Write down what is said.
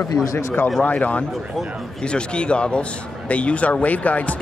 Vuzix called RideOn. These are ski goggles. They use our waveguides